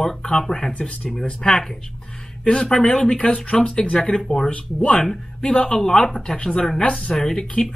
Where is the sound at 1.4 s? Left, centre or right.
Centre.